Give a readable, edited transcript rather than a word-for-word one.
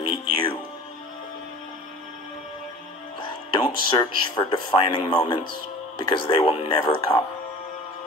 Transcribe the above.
Meet you. Don't search for defining moments because they will never come.